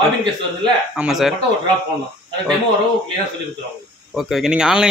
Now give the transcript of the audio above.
Bobbin case வருதுல்ல? ஆமாம் sir. மட்டும் ஒரு ட்ராப் பண்ணணும். அது டெமோ வரும், கிளியராக சொல்லி கொடுத்துருவாங்க. ஓகே ஓகே, நீங்கள் ஆன்லைன்.